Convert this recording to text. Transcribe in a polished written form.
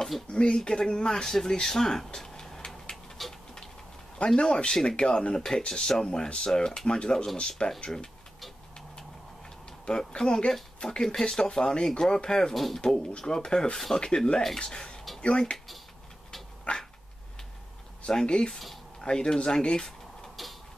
From me getting massively slapped. I know I've seen a gun in a picture somewhere, so mind you, that was on the Spectrum. But come on, get fucking pissed off, Arnie, and grow a pair of balls, grow a pair of fucking legs. Yoink! Zangief, how you doing, Zangief?